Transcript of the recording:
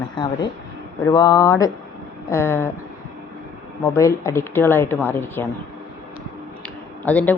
അവർ ഒരുപാട് മൊബൈൽ അഡിക്റ്റുകളായിട്ട് മാറിയിരിക്കുകയാണ്. അതിന്റെ.